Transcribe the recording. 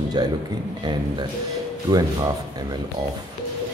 Xylocaine and 2.5 ml of